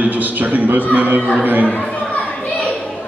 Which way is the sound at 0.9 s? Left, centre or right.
Right.